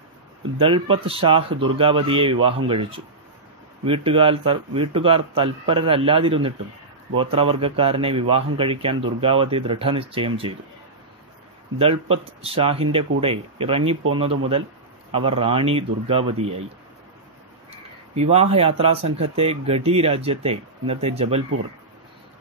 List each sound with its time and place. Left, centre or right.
0.6 s speech: centre
3.8 s speech: centre
11.8 s speech: centre
17.6 s speech: centre